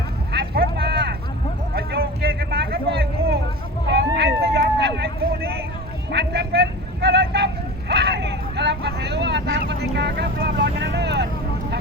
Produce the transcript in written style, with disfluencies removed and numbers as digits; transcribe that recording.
ผ่านพ้นมา ก็โยกเยกกันมาครับว่าไอ้คู่ต่อไปไม่ยอมกันไอ้คู่นี้ มันจะเป็นก็เลยต้องให้ ครับก็ถือว่าตามกติกาครับรอบรองชนะเลิศ